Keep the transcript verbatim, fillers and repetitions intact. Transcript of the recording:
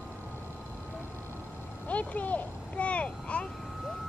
A P P.